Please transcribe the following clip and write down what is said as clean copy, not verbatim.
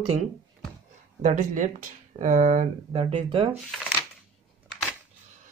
Thing that is left, that is the.